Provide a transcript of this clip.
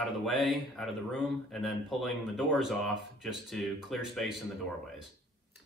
Out of the way, out of the room, and then pulling the doors off just to clear space in the doorways.